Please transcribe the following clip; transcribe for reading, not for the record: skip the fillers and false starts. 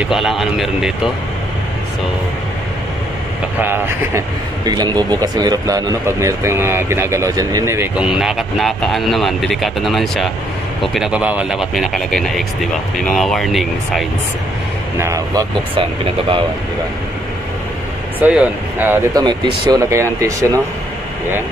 Hindi ko alam anong meron dito. So, baka biglang bubukas yung eroplano, no, pag meron tayong mga ginagalaw dyan. Anyway, kung naka ano naman, delikado naman siya. Kung pinagbabawal, dapat may nakalagay na X, di ba? May mga warning signs na wag buksan, pinagbabawal, di ba? So yun, dito may tissue, lagayan ng tissue, no? Yan.